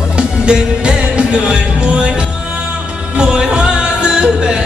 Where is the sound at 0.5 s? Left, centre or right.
Centre.